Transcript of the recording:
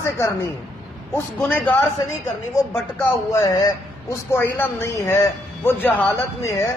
से करनी है, उस गुनहगार से नहीं करनी। वो भटका हुआ है, उसको इल्म नहीं है, वो जहालत में है।